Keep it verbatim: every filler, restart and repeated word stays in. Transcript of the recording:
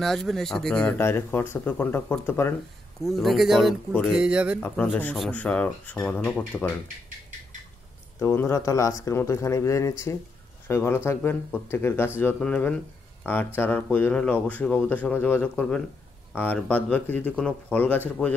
আসবেন, এসে দেখে যাবেন। আপনারা ডাইরেক্ট হোয়াটসঅ্যাপে কন্ট্যাক্ট করতে পারেন এবং কুল দেখে যাবেন, কুল কল করে খেয়ে যাবেন, কোনো আপনাদের সমস্যা নেই। সমস্যা সমাধানও করতে পারেন। তো বন্ধুরা, তাহলে আজকের মতো এখানেই বিদায় নিচ্ছি। সবাই ভালো থাকবেন, প্রত্যেকের গাছে যত্ন নেবেন, আর চারার প্রয়োজন হলে অবশ্যই বাবুদার সঙ্গে যোগাযোগ করবেন। আর বাদবাকি যদি কোনো ফল গাছের প্রয়োজন।